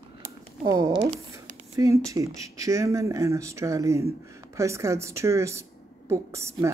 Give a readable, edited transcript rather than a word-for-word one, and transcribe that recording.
Of vintage German and Australian postcards, tourist books,